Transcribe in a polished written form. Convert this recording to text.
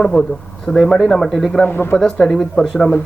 ನೋಡ್ಬೋದು. ಸೊ ದಯಮಾಡಿ ನಮ್ಮ ಟೆಲಿಗ್ರಾಮ್ ಗ್ರೂಪ್ ಅದ, ಸ್ಟಡಿ ವಿತ್ ಪರಶುರಾಮ್ ಅಂತ.